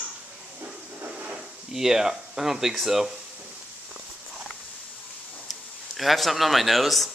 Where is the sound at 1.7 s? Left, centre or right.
Centre.